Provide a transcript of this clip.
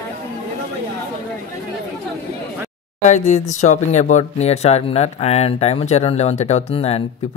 Guys, this is shopping about near Charminar and time వచ్చి around 11:30 అవుతుంది and people.